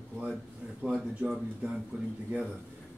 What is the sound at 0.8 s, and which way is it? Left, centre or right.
A man's voice, centre.